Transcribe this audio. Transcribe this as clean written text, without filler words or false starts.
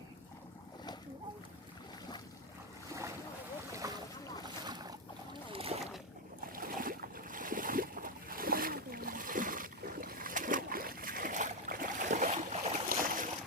(no speech)